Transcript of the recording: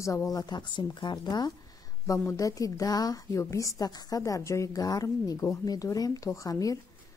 Завола тақсим карда, ба муддати 10 ё 20 дақиқа дар ҷои гарм нигоҳ медорем, то хамир.